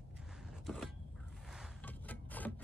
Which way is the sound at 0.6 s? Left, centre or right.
Centre.